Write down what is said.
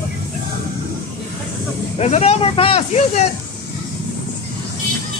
There's an overpass. Use it.